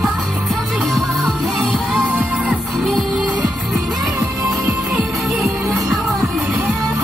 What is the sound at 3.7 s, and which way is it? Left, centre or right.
Music, centre.